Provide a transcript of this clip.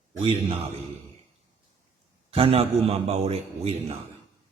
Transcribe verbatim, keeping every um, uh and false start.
ဝေဒနာပဲခန္ဓာကိုယ်မှာပေါ်တဲ့ဝေဒနာ။